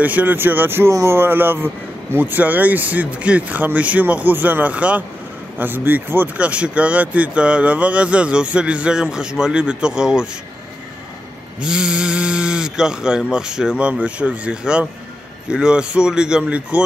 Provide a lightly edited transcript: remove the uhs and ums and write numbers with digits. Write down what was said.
שלט שרשום עליו מוצרי סדקית 50% הנחה. אז בעקבות כך שקראתי את הדבר הזה, זה עושה לי זרם חשמלי בתוך הראש. ככה, יימח שמם ושם זכרם. כאילו אסור לי גם לקרוא.